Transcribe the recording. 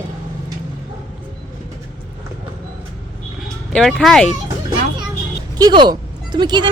এবার খাই। কি গো, তুমি কি?